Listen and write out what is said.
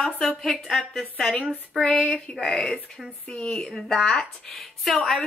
I also picked up the setting spray, if you guys can see that. So I was